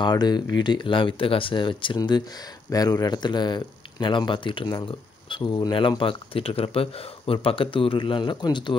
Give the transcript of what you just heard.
ஆடு வீடு எல்லாம் விற்ற காசை வச்சுருந்து வேறு ஒரு இடத்துல நிலம் பார்த்துக்கிட்டு இருந்தாங்க. ஸோ நிலம் பார்த்துட்டு இருக்கிறப்ப ஒரு பக்கத்து ஊர்லாம் இல்லை, கொஞ்சம் தூரம்.